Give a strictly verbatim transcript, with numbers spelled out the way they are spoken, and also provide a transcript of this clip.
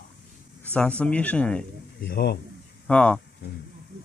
三四米深的。有。啊。嗯。